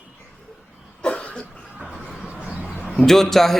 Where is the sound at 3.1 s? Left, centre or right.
Centre.